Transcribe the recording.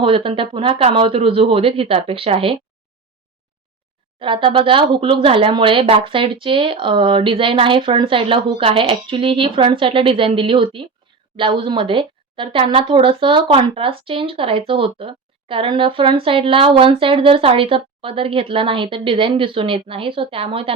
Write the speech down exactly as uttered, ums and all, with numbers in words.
होऊ देत आणि त्या पुन्हा कामावरती रुजू होऊ देत, हीच अपेक्षा आहे. तर आता बघा, हुकलुक झाल्यामुळे बॅक साईडचे डिझाईन आहे, फ्रंट साईडला हुक आहे. ॲक्च्युली ही फ्रंट साईडला डिझाईन दिली होती ब्लाऊजमध्ये, तर त्यांना थोडंसं कॉन्ट्रास्ट चेंज करायचं होतं, कारण फ्रंट साईडला वन साईड जर साडीचा पदर घेतला नाही तर डिझाईन दिसून येत नाही. सो त्यामुळे त्यांना.